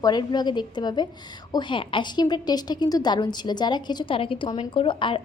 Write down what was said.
পরের ব্লগে দেখতে পাবে। ও হ্যাঁ, আইসক্রিমটার টেস্টটা কিন্তু দারুণ ছিল। যারা খেয়েছো তারা কিন্তু কমেন্ট করো। আর।